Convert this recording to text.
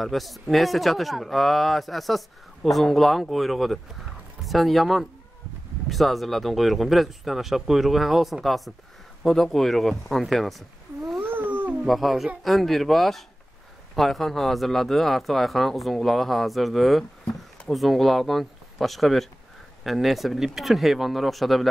Bəs nəyəsə çatışmır. Əsas uzunqulağın quyruğudur. Sən yaman pis hazırladın quyruğunu. Biraz üstdən aşağı quyruğu, hə, olsun qalsın. O da quyruğu, antenası. Bax, ən birbaş Ayxan hazırladı. Artıq Ayxanın uzunqulağı hazırdır. Uzunqulaqdan başqa bir, yəni nəyəsə bütün heyvanlara oxşada bilər.